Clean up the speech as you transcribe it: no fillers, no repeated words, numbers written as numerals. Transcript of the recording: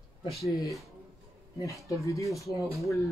باش من نحطوا الفيديو يوصلوا هو.